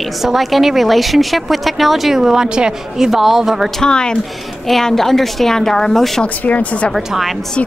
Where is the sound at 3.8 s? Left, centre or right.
Centre.